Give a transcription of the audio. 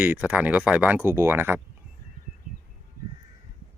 สถานีรถไฟบ้านคูบัวนะครับ